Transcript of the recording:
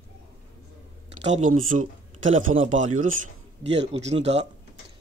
Kablomuzu telefona bağlıyoruz. Diğer ucunu da